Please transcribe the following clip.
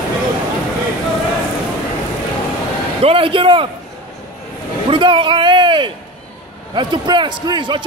Don't let him get up. Put it down. Hey. Have to pass, Chris. Watch.